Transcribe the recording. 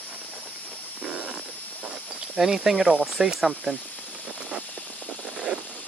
Anything at all, say something.